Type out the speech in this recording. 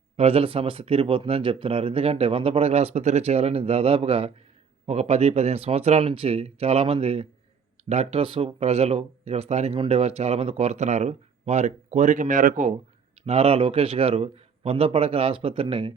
ప్రజల సమస్య తీరిపోతుందని చెప్తున్నారు. ఎందుకంటే 100 పడకల ఆసుపత్రి చేయాలని దాదాపుగా ఒక 10-15 సంవత్సరాల నుంచి చాలామంది డాక్టర్స్, ప్రజలు, ఇక్కడ స్థానికంగా ఉండేవారు చాలామంది కోరుతున్నారు. వారి కోరిక మేరకు నారా లోకేష్ గారు 100 పడకల ఆసుపత్రిని.